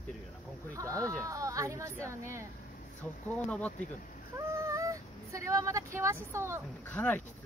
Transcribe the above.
てるようなコンクリートあるじゃないですか。ありますよね。そこを登っていくの。それはまた険しそう。うん、かなりきつい。